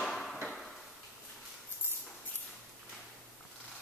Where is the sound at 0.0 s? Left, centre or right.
Centre.